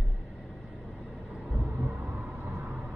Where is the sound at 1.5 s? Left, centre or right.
Right.